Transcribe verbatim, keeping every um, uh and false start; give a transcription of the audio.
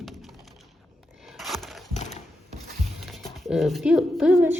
Пилочка.